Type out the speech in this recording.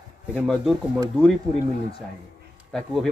लेकिन मजदूर को मजदूरी पूरी मिलनी चाहिए ताकि वो भी।